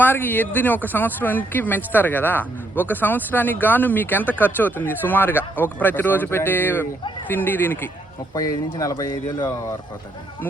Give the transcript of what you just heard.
సుమారుగా ఈ ఎద్దుని ఒక సంవత్సరానికి పెంచుతారు కదా, ఒక సంవత్సరానికి గాను మీకు ఎంత ఖర్చు అవుతుంది సుమారుగా ఒక ప్రతిరోజు పెట్టే తిండి దీనికి? 35 నుంచి 45 వేలు వరకు అవుతుంది.